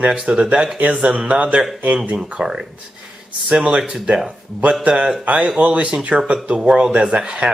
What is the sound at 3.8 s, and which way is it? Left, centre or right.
Speech, centre.